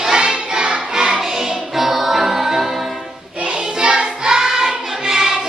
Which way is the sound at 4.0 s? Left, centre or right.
Right.